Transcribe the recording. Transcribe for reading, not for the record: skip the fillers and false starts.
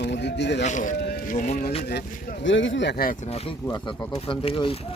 নদীর দিকে দেখো, গোমন নদীতে দূরে কিছু দেখা যাচ্ছে না, এতই কুয়াশা। ততক্ষণ থেকে ওই